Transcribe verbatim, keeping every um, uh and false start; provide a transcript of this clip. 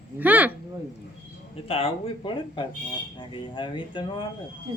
હા. એ તો આવવું પડે ને પાછું, હાથ ના ગઈ આવી તો ન હાલે.